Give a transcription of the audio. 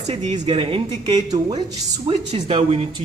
LCD is gonna indicate to which switches that we need to